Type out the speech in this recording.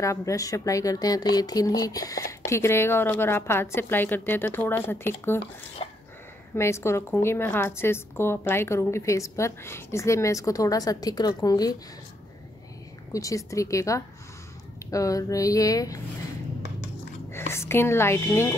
आप ब्रश से अप्लाई करते हैं तो ये थिन ही ठीक रहेगा, और अगर आप हाथ से अप्लाई करते हैं तो थोड़ा सा थिक मैं इसको रखूँगी। मैं हाथ से इसको अप्लाई करूँगी फेस पर, इसलिए मैं इसको थोड़ा सा थिक रखूँगी कुछ इस तरीके का। और ये स्किन लाइटनिंग।